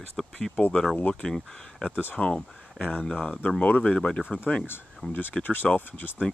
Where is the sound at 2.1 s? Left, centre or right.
Left.